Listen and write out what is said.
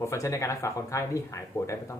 หมดฟังก์ชันในการรักษาคนไข้ที่หายปวดได้ไม่ต้อง